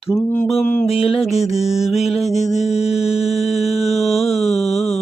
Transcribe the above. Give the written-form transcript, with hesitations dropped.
துன்பம் விலகுது விலகுது.